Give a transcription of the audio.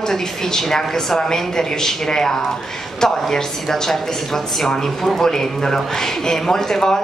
Difficile anche solamente riuscire a togliersi da certe situazioni, pur volendolo, e molte volte.